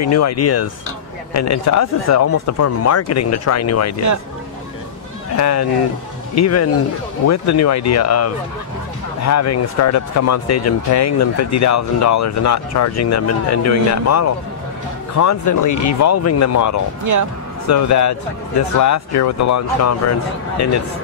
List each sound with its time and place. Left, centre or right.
0.0 s speech: left
5.3 s speech: left
17.0 s speech: right
17.6 s speech: left